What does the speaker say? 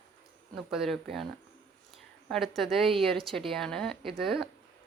30 രൂപയാണ്. അടുത്തത് ഈ ഒരു ചെടിയാണ്. ഇത്.